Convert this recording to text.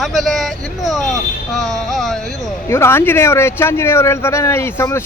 ಆಮೇಲೆ ಇನ್ನು ಇದು ಇವರು ಆಂಜನೇಯವರು, ಎಚ್ ಆಂಜನೇಯವರು ಹೇಳ್ತಾರೆ ಈ ಸಮುದಾಯ.